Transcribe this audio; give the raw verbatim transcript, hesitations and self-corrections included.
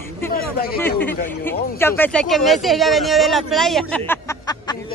Yo pensé que Messi había venido de la playa.